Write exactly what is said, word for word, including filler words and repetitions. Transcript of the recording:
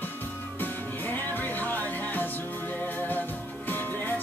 Every heart has a rhythm. Let